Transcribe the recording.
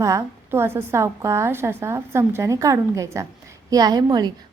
भाग तो असा सावकाश असा चमच्याने काढून घ्यायचा. ही आहे मळी.